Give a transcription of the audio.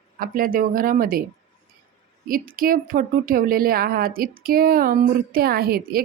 आपल्या देवघरामध्ये इतके फोटो ठेवलेले आहात, इतके मूर्त्या आहेत.